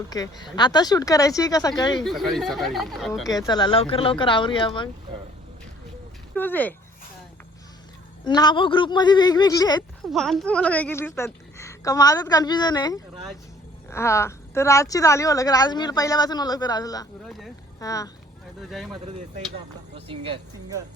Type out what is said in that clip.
Okay, आता shoot करायची का सकाळी? सकाळी सकाळी. ओके, चला लवकर लवकर आवरूया मग. तुझे नाव ग्रुपमध्ये वेगवेगळी आहेत, माणसं मला वेगळी दिसतात का माझंच कन्फ्युजन आहे? राज. हा, तर राजची झाली ओळख. राज मी पहिल्यापासून ओळखतो राजला. सूरज आहे. हा. तो जय मात्र देसाईचा आपला तो सिंगर. सिंगर.